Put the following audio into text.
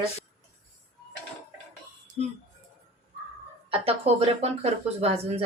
आता खोबरं पण खरपूस भाजून.